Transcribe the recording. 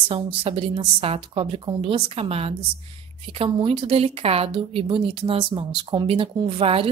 Sabrina Sato, cobre com duas camadas, fica muito delicado e bonito nas mãos, combina com vários.